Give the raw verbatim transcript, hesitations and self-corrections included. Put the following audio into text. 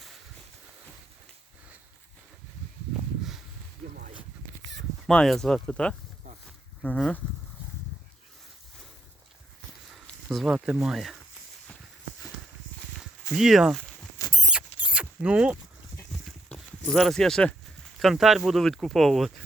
Майя звати, так? Так. Ага. Звати Майя. Є. Ну. Зараз я ще кантар буду відкуповувати.